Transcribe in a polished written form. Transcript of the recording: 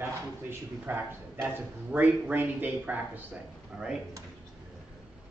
That's what they should be practicing. That's a great rainy day practice thing, all right?